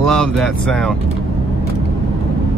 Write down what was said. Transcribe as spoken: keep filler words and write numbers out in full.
Love that sound.